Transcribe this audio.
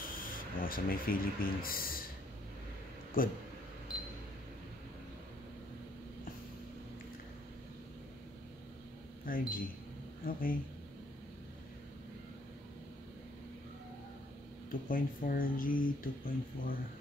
Oh, sa may Philippines. Good. 5G. Okay. 2.4G, 2.4.